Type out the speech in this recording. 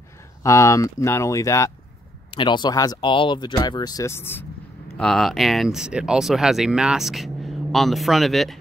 Not only that, it also has all of the driver assists, and it also has a mask on the front of it.